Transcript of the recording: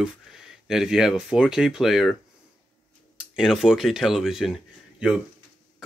That if you have a 4K player and a 4K television, you're